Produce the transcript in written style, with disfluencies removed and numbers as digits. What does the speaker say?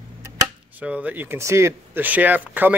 So that you can see the shaft coming.